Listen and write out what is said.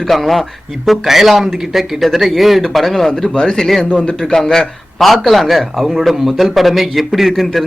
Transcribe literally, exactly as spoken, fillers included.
இருக்காங்களாம். இப்போ கயல் ஆனந்த் கிட்ட கிட்டத்தட்ட ஏழு எட்டு படங்கள் வந்துட்டு வரிசையிலே வந்து வந்துட்டு இருக்காங்க. பார்க்கலாங்க, அவங்களோட முதல் படமே எப்படி இருக்குன்னு தெரிஞ்சு.